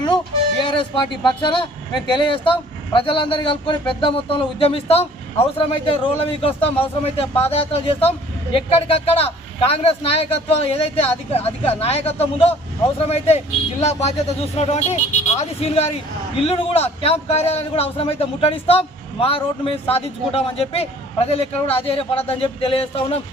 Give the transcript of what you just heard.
BRS party పక్షాన మేము తెలియజేస్తాం. ప్రజలందరినీ కలుపుకొని పెద్ద మొత్తంలో ఉద్యమిస్తాం. అవసరమైతే రోడ్ల మీదకి వస్తాం, అవసరమైతే పాదయాత్రలు చేస్తాం. ఎక్కడికక్కడ కాంగ్రెస్ నాయకత్వం ఏదైతే అధిక నాయకత్వం ఉందో, అవసరమైతే జిల్లా బాధ్యత చూస్తున్నటువంటి ఆది సీన్ గారి ఇల్లును కూడా, క్యాంప్ కార్యాలయాన్ని కూడా అవసరమైతే ముట్టడిస్తాం. మా రోడ్డు మేము సాధించుకుంటామని చెప్పి ప్రజలు ఎక్కడ కూడా అధైర్యపడద్దని చెప్పి తెలియజేస్తా ఉన్నాం.